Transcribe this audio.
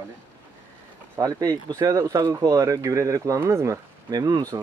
Salih Bey, bu sırada Usagro kovaları, gübreleri kullandınız mı? Memnun musunuz?